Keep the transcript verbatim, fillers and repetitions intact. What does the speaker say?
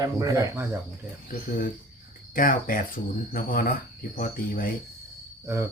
กรุงเทพมาจากกรุงเทพ ก็คือ เก้าแปดศูนย์นะพ่อเนาะที่พ่อตีไว้ เออ